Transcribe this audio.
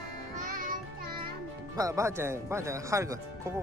ばあちゃん、ばあちゃん、はるくん、ここ。